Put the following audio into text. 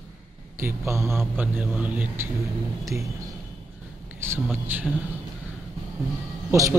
कि वहाँ बनने वाली मूर्ति के समक्ष। पुष्प।